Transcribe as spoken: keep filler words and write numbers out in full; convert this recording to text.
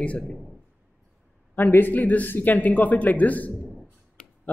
Circuit. And basically this, you can think of it like this.